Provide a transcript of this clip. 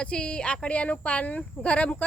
પછી આકડિયાનું પાન ગરમ.